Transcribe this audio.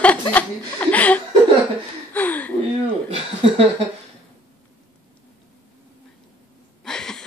What are you doing?